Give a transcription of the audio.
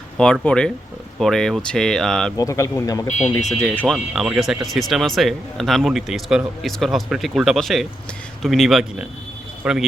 হওয়ার পরে পরে হচ্ছে গতকালকে উনি আমাকে ফোন দিয়েছে যে সোহান, আমার কাছে একটা সিস্টেম আছে ধানমন্ডিতে স্কয়ার হসপিটাল ঠিক উল্টা পাশে, তুমি নিবা কিনা। পরে আমি।